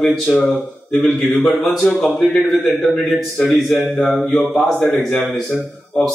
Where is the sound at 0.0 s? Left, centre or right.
Centre.